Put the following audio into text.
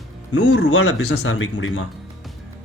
100 ரூபாவில் business ஆரம்பிக்க முடியுமா?